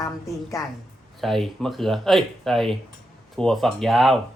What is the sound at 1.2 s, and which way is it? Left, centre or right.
Speech, centre.